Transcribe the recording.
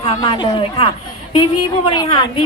ค่ะมาเลยค่ะ พี่ๆผู้บริหาร